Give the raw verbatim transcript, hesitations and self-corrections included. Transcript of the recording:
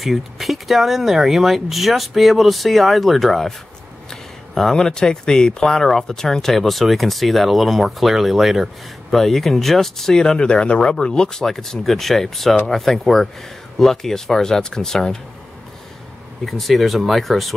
If you peek down in there, you might just be able to see idler drive. Uh, I'm gonna take the platter off the turntable so we can see that a little more clearly later. But you can just see it under there, and the rubber looks like it's in good shape, so I think we're lucky as far as that's concerned. You can see there's a micro switch.